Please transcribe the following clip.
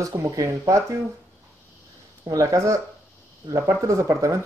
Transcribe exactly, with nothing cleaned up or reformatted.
Como que en el patio, como la casa, la parte de los apartamentos.